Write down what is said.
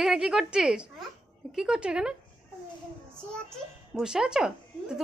এখানে কি করছিস? কি করছো এখানে? বসে আছো? তো।